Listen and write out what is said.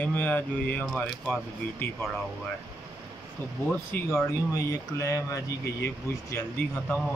में है जो ये हमारे पास VT पड़ा हुआ है। तो बहुत सी गाड़ियों में ये क्लेम है जी कि ये बुश जल्दी ख़त्म हो।